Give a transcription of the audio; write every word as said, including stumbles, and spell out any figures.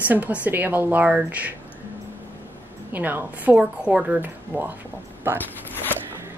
Simplicity of a large, you know, four-quartered waffle. But.